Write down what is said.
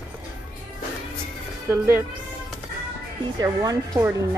The lips. These are $149.